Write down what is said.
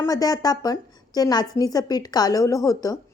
मध्ये आता आपण जे नाचणीचं पीठ कालवलं होतं.